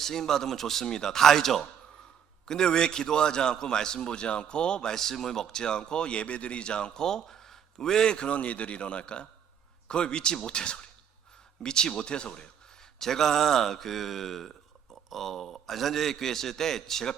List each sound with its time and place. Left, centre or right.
0.0 s a man's voice: centre
13.0 s a man's voice: centre